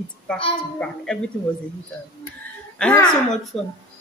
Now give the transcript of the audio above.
Back to back. Everything was a hit and I had so much fun.